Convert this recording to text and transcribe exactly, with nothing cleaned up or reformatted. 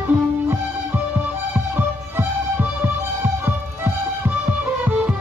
(no speech)